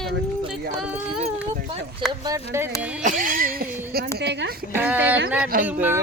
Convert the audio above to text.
పచ్చబడ్డది. అంతేగా. నడుమ.